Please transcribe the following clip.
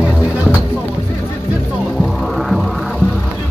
زيد تصور، زيد زيد زيد تصور.